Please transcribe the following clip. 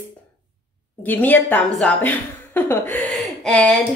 Give me a thumbs up. And